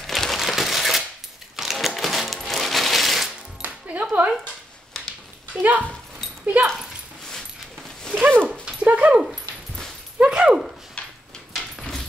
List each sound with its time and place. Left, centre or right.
0.0 s crumpling: centre
1.6 s coin: centre
3.6 s music: right
5.6 s speech: right
8.1 s dog: right
8.8 s dog: right
10.1 s speech: right
11.0 s drawer open or close: centre